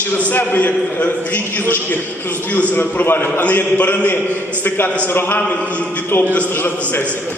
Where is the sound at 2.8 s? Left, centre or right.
Left.